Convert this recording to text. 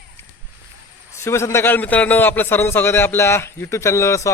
शुभ संध्याकाळ मित्रांनो, आपलं सर्वांचं स्वागत आहे आपल्या यूट्यूब चॅनलवर. सो.